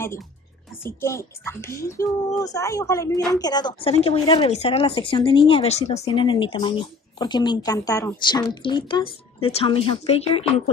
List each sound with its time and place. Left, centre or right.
0.8 s speech: centre